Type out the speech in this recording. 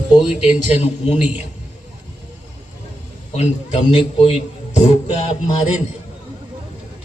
કોઈ ટેન્શન હું નહીં આપું, પણ તમને કોઈ ધોકા મારે ને.